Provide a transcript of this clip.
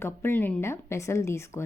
కప్పుల నిండా పెసలు తీసుకొని.